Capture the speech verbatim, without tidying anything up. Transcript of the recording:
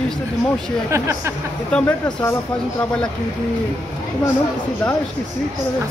De mão cheia aqui. E também, pessoal, ela faz um trabalho aqui de... Como é o nome que se dá? Eu esqueci. Toda vez.